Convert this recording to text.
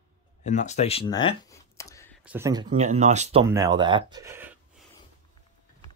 In that station there, because I think I can get a nice thumbnail there.